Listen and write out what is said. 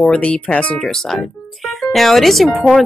For the passenger side. Now it is important